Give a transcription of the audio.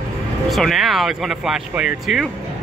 So now it's going to Flash Player 2.